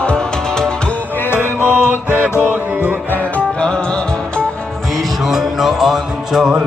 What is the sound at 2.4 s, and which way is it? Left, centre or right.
Music, right.